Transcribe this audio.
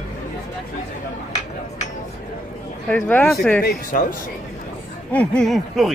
Hij is wazig. Pepersaus. Sorry.